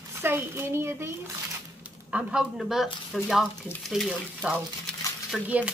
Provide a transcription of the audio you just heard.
Say any of these. I'm holding them up so y'all can see them, so forgive.